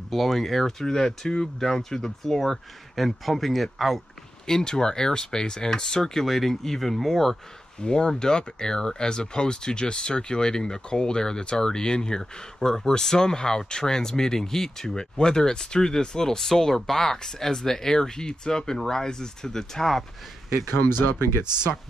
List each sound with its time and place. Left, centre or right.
0.1 s speech: centre
4.5 s speech: left
6.2 s speech: centre
7.8 s speech: left
15.0 s speech: left